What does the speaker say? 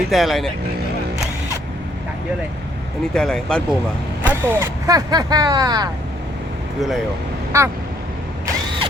นี่แต่อะไรเนี่ย ดังเยอะเลย อันนี้แต่อะไร บ้านโป่งเหรอ บ้านโป่ง คืออะไรอ่ะ อ้าว